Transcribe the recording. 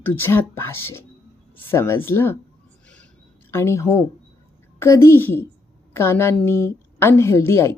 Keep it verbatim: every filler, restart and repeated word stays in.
तुझ्यात पाहशील. समजलं? आणि हो, कधीही कानांनी अनहेल्दी ऐक.